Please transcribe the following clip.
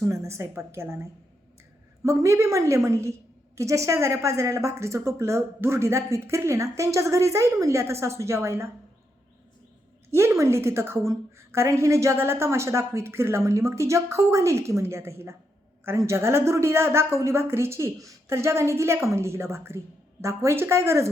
सुनानं स्वयंपाक केला नाही. मग मी बी म्हणली की ज्या शेजाऱ्या पाजाऱ्याला भाकरीचं टोपलं दुरडी दाखवीत फिरले ना, त्यांच्याच घरी जाईल म्हणली आता सासू जेवायला, येईल म्हणली तिथं खाऊन. कारण हिनं जगाला तमाशा दाखवीत फिरला म्हणली, मग ती जग खाऊ घालेल की म्हणली आता हिला. कारण जगाला दुरडीला दाखवली भाकरीची, तर जगाने दिल्या का म्हणली हिला भाकरी, दाखवायची काय गरज?